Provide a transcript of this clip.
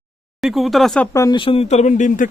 কবুতর আছে, আপনারা নিঃসন্দেহে নিতে পারবেন ডিম থেকে।